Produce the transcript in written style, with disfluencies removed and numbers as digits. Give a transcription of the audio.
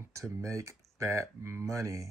To make that money.